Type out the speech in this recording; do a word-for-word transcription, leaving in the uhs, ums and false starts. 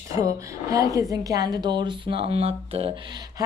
Herkesin kendi doğrusunu anlattığı,